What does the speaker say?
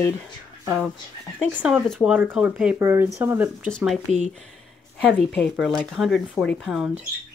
Of, I think some of it's watercolor paper and some of it just might be heavy paper, like 140 pound.